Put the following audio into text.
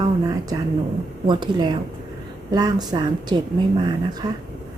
านะอาจารย์หนูงวดที่แล้ว ล่าง37ไม่มานะคะ